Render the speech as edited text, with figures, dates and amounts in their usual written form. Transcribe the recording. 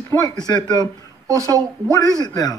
Point is that also, what is it now?